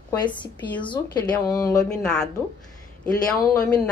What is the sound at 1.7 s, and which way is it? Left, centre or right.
Speech, centre.